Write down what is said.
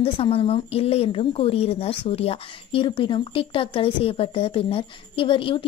சம்மந்தமும் இல்லை என்றும் கூறியிருந்தார் சூர்யா. இருப்பினும் டிக்டாக் தடை செய்யப்பட்ட பின்னர் இவர்.